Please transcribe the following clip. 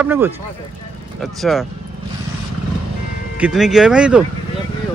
आपने कुछ? अच्छा, कितने की है भाई? तो?